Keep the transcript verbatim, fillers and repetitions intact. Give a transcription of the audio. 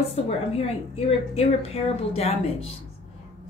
What's the word? I'm hearing irre- irreparable damage.